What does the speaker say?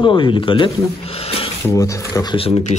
Великолепно. Вот, как в той самой песне.